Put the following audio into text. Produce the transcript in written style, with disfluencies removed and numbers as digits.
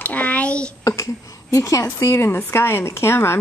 Sky. Okay. You can't see it in the sky in the camera. I'm